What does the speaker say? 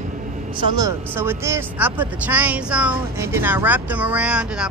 So look, so with this, I put the chains on and then I wrapped them around and I